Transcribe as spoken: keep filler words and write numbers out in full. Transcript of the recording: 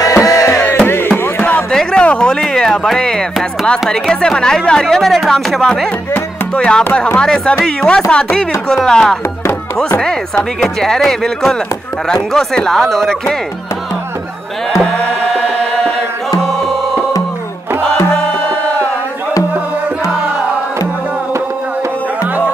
दोस्तों आप देख रहे हो होली बड़े फर्स्ट क्लास तरीके से मनाई जा रही है मेरे ग्राम सभा में। तो यहाँ पर हमारे सभी युवा साथी बिल्कुल खुश हैं, सभी के चेहरे बिल्कुल रंगों से लाल हो रखे हैं।